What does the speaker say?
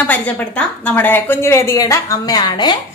പരിചയപ്പെടുത്താം, നമ്മുടെ കുഞ്ഞു വേദികയുടെ അമ്മയാണ്.